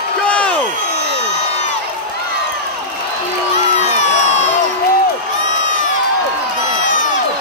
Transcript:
Go!